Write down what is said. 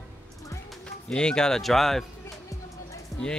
You ain't gotta drive. You